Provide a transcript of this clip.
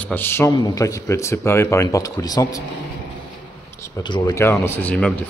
Espace chambre, donc là qui peut être séparé par une porte coulissante. C'est pas toujours le cas, hein, dans ces immeubles, des